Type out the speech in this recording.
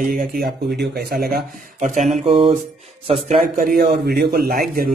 कि आपको वीडियो कैसा लगा और चैनल को सब्सक्राइब करिए और वीडियो को लाइक जरूर।